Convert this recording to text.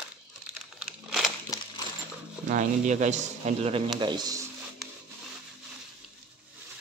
Nah, ini dia guys, handle remnya guys.